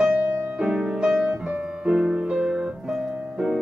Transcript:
(no speech)